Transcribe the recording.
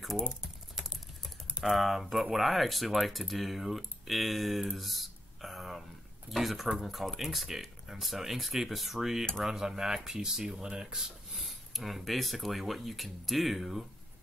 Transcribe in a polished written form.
Cool. But what I actually like to do is use a program called Inkscape. And so Inkscape is free. It runs on Mac, PC, Linux. And basically what you can do